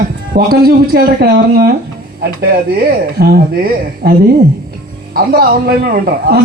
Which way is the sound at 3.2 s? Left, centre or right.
Right.